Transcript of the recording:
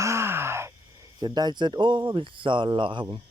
จะได้เสร็จโอ้พิซซ่าหล่อครับผม